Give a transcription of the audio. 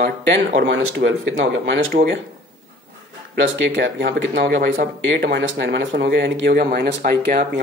10 और -12 कितना हो गया, -2 हो गया, प्लस के कैप यहाँ पे कितना हो गया भाई साहब, 8 - 9 -1 हो गया, यानी कि हो गया माइनस आई कैप।